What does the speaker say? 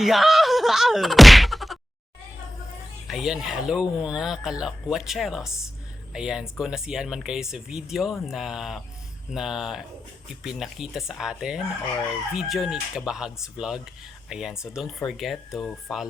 Ayan, hello mga kalakwatcheros. Ayan, kung nasiyahan man kayo sa video na ipinakita sa atin or video ni Kabahags Vlog. Ayan, so don't forget to follow.